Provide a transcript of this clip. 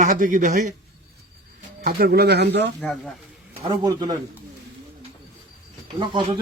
হাতে কি দেখাই? হাতের গুলো দেখান তো, আরো উপরে তোলেন। কতদিন?